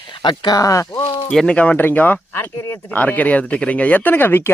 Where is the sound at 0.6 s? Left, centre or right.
Left.